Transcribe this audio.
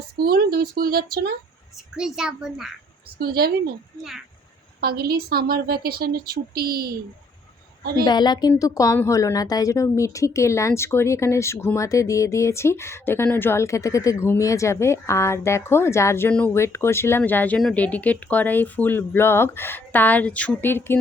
School, তুমি school যাচ্ছ না? স্কুল যাব না। স্কুল যাবি না? না। পাগলি, সামার ভ্যাকেশনের ছুটি। আরে বেলা কিন্তু কম হলো না, তাই জন্য মিঠিকে লাঞ্চ করিয়ে এখানে ঘুমাতে দিয়ে দিয়েছি। তো এখানে জল খেতে খেতে ঘুমিয়ে যাবে। আর দেখো, যার জন্য ওয়েট করছিলাম, যার জন্য ডেডিকেট করা এই ফুল ব্লগ, তার ছুটির কিন্তু।